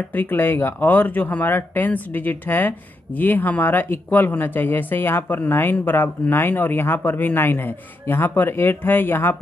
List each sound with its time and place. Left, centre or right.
0.1 s speech: left